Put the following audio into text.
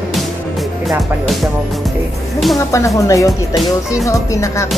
Pinapanood na mabuti. Noong mga panahon na yon, Tita Yol, sino ang pinaka